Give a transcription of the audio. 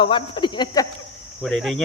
วัดพอดีนะจ๊ะ ผู้ใดได้ยิน